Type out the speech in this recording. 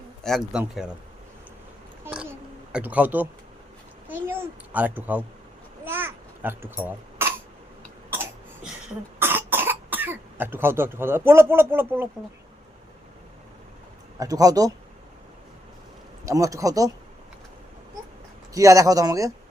একদম খেয়ে নাও। একটু খাও তো, আর একটু খাও, একটু খাও, আর একটু খাও তো, একটু খাও তো। পড়লো পড়লো পড়লো পড়লো পড়লো। একটু খাও তো, আমার একটু খাও তো। কি আর দেখাও তো আমাকে।